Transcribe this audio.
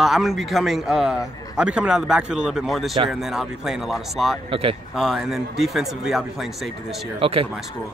I'm going to be coming. I'll be coming out of the backfield a little bit more this year, and then I'll be playing a lot of slot. And then defensively, I'll be playing safety this year for my school.